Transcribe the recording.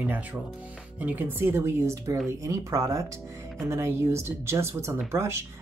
Natural. And you can see that we used barely any product, and then I used just what's on the brush.